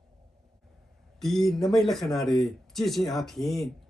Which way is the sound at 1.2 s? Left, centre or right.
Centre.